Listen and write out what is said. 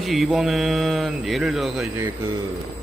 32번은 예를 들어서 이제 그